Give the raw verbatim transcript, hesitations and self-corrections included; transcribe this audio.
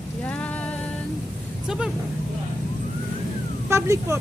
Yan. Super public po.